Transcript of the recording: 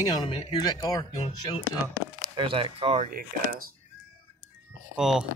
Hang on a minute. Here's that car. You want to show it to you? Oh, there's that car again, guys. Oh.